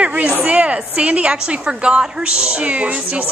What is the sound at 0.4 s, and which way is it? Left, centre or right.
A woman's voice, right.